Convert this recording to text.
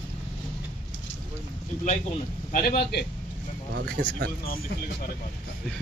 Employ कौन है? सारे भाग गए। भाग गए सारे। नाम लिखने लगे, सारे भाग।